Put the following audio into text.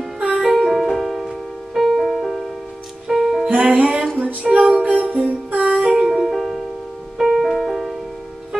Mine. Her hair much longer than mine.